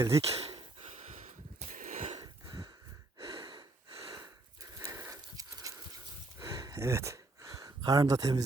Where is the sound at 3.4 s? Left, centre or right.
Right.